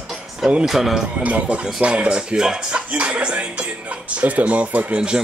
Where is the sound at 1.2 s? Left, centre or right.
Right; by 2.8 s centre.